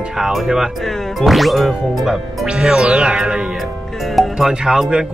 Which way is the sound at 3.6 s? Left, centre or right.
Centre.